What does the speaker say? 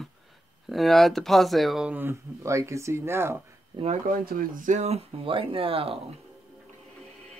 And I have to pause it like you see now. And I'm going to resume right now.